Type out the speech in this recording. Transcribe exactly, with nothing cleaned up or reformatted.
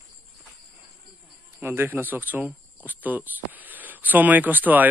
देख्न सक्छौँ कस्तो समय कस्तो आयो।